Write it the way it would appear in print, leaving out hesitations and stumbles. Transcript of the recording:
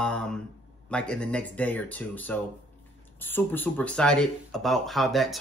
like in the next day or two. So super, super excited about how that